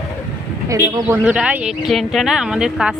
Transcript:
এই দেখো বন্ধুরা, এই ট্রেনটা না আমাদের কাছ।